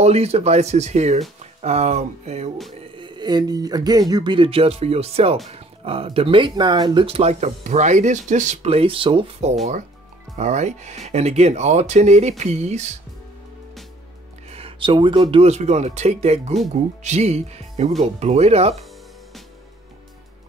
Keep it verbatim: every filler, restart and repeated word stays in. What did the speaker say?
All these devices here, um, and, and again, you be the judge for yourself. Uh, the Mate nine looks like the brightest display so far. All right. And again, all ten eighty p's. So what we're gonna do is we're gonna take that Google G and we're gonna blow it up.